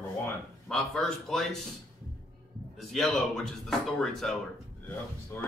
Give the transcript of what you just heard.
Number one. My first place is yellow, which is the storyteller. Yep, story.